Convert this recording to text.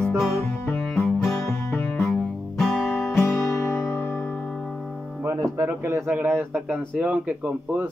Bueno, espero que les agrade esta canción que compuse.